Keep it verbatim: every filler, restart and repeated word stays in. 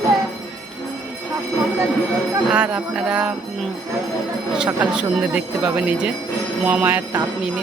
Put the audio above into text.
আর আপনারা সকাল সন্ধ্যে দেখতে পাবেন এই যে মহামায়ার তাপ নিয়ে।